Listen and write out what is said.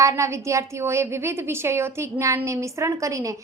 ના વિદ્યાર્થીઓએ વિવિધ વિષયોથી જ્ઞાનને મિશ્રણ કરીને.